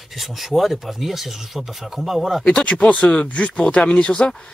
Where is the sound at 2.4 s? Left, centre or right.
Left.